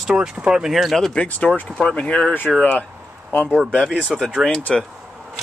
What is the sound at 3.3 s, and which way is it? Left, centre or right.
Speech, left.